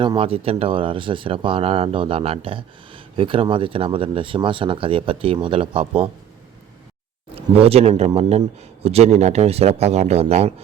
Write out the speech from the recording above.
விக்ரமாதித்தன்ற ஒரு அரசர் சிறப்பாக ஆண்டு வந்தான் நாட்டை. விக்ரமாதித்தன் அமர்ந்திருந்த சிம்மாசன கதையை பற்றி முதல்ல பார்ப்போம். போஜன் என்ற மன்னன் உஜ்ஜயினி நாட்டை சிறப்பாக ஆண்டு வந்தான்.